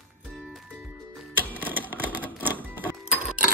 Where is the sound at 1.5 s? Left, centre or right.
Right.